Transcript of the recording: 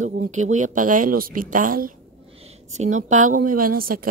¿Con qué voy a pagar el hospital? Si no pago, me van a sacar.